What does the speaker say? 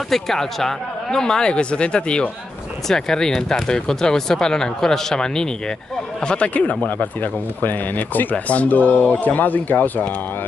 E calcia, non male questo tentativo. Insieme a Carrino intanto che controlla questo pallone, ancora Sciamannini che ha fatto anche lui una buona partita comunque nel complesso. Sì, quando chiamato in causa